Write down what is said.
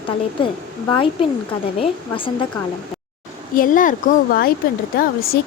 தலைப்பு வாய்ப்பின் கதவே வசந்த காலம். எல்லாருக்கும் வாய்ப்புன்றது அவ்வளோ.